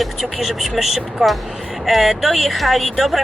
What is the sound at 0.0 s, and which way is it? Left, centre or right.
Vehicle, centre.